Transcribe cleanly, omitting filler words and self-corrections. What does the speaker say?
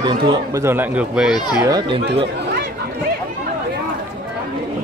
Đền thượng, bây giờ lại ngược về phía đền thượng.